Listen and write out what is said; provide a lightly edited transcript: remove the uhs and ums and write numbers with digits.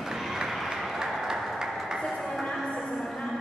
6 1/2, 6 1/2.